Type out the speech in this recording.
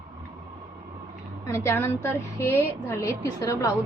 आणि त्यानंतर हे झाले तिसरं ब्लाऊज.